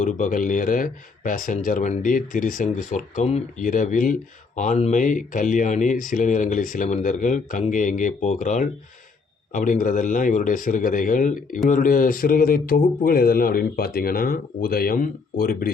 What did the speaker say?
ஒரு பகல் நேர பேசஞ்சர் வண்டி, திரிசங்கு சொர்க்கம், இரவில், ஆண்மை, கல்யாணி, சில நேரங்களில் சில மனிதர்கள், கங்கை எங்கே போகிறாள் அப்படிங்கிறதெல்லாம் இவருடைய சிறுகதைகள். இவருடைய சிறுகதை தொகுப்புகள் எதெல்லாம் அப்படின்னு பார்த்தீங்கன்னா, உதயம், ஒரு பிடி.